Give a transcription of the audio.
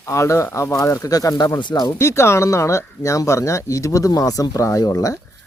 ആളുടെ ആ വാഴർക്കൊക്കെ കണ്ടാൽ മനസ്സിലാവും. ഈ കാണുന്നതാണ് ഞാൻ പറഞ്ഞ 20 മാസം പ്രായമുള്ള